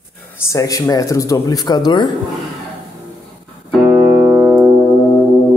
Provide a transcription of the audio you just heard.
7 metros do amplificador.